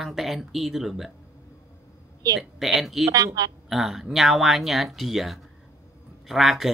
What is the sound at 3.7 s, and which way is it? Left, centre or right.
Speech, centre.